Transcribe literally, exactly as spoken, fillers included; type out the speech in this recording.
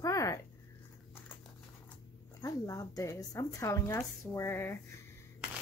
Part. I love this. I'm telling you, I swear.